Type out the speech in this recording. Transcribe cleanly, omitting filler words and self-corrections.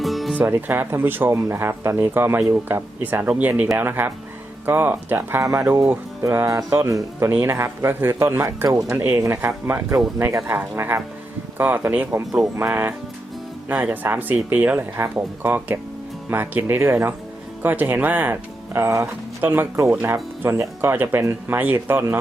สวัสดีครับท่านผู้ชมนะครับ ตอนนี้ก็มาอยู่กับอีสานร่มเย็นอีกแล้วนะครับ ก็จะพามาดูตัวต้นตัวนี้นะครับ ก็คือต้นมะกรูดนั่นเองนะครับ มะกรูดในกระถางนะครับ ก็ตัวนี้ผมปลูกมา น่าจะ 3-4 ปีแล้วแหละครับผมก็เก็บมากินเรื่อยๆเนาะก็จะเห็นว่า ต้นมะกรูดนะครับ ส่วนใหญ่ก็จะเป็นไม้ยืนต้นเนาะ